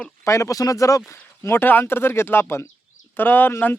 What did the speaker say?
पहिल्यापासूनच जर मोठं अंतर जर घेतलं आपण तर नंतर.